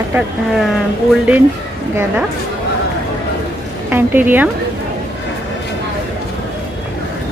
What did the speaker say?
একটা গোল্ডেন গাঁদা, অ্যান্টেরিয়াম।